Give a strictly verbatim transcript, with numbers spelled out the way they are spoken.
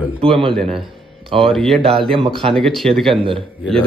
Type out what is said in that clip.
To M L देना है। और ये डाल दिया मखाने के छेद के अंदर। ये।